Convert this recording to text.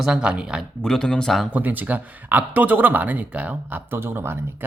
강의, 아니, 무료 동영상 콘텐츠가 압도적으로 많으니까요. 압도적으로 많으니까.